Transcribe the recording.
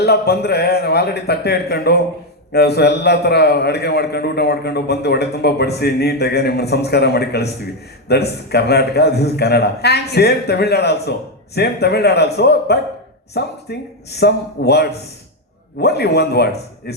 ಎಲ್ಲ ಬಂದ್ರೆ ನಾವು ಆಲ್ರೆಡಿ ತಟ್ಟೆ ಇಟ್ಕೊಂಡು, ಸೊ ಎಲ್ಲ ಥರ ಅಡುಗೆ ಮಾಡ್ಕೊಂಡು, ಊಟ ಮಾಡ್ಕೊಂಡು ಬಂದು ಹೊಟ್ಟೆ ತುಂಬ ಬಡಿಸಿ, ನೀಟಾಗಿ ನಿಮ್ಮನ್ನು ಸಂಸ್ಕಾರ ಮಾಡಿ ಕಳಿಸ್ತೀವಿ. That's Karnataka, this is Kannada. Thank you. Same Tamil Nadu also, same Tamil Nadu also, but something, some words, only one words is.